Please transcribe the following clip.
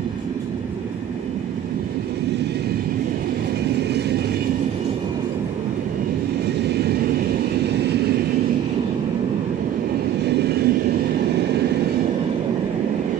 (no speech)